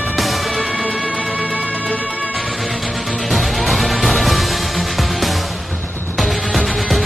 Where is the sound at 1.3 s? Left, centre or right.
Left.